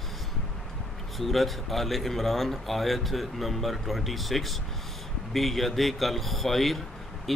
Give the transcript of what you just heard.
सूरत आल इमरान आयत नंबर 26, बियदिकल खैर।